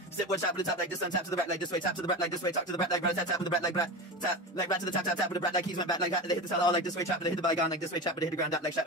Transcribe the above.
Sit one shot with the top like this, one tap to the right like this way, tap to the right like this way, talk to the right like right, tap, tap with the right like right, tap, like right to the tap, tap, tap with the right like keys went back like that, they hit the cell all like this way, chop, but they hit the bygone like this way, chop, but they hit the ground out like shot.